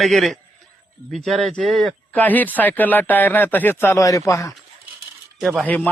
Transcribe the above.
गेले बिचारायचे, काही सायकलला टायर नाही, तसेच चालू आहे रे. पहा, ते पहा हे.